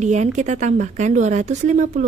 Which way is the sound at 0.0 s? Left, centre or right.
Right.